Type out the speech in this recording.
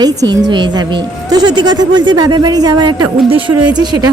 Change হয়ে যাবে। তো সত্যি কথা বলতে বাপের বাড়ি যাওয়ার একটা উদ্দেশ্য রয়েছে, সেটা।